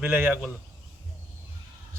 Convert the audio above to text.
বিলাহী একবার।